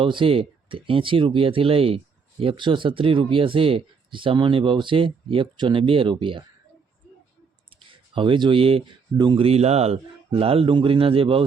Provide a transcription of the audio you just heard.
છે તે 80 રૂપિયાથી લઈ 136 રૂપિયા છે. સામાન્ય ભાવ છે 102 રૂપિયા. હવે જોઈએ ડુંગળી લાલ. લાલ ડુંગળીના જે ભાવ.